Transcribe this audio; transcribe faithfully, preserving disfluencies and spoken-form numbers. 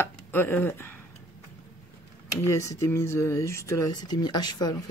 Ouais, ouais. Ouais, c'était mise euh, juste là, c'était mis à cheval en fait.